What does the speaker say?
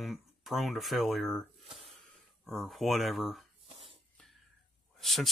prone to failure or whatever. Since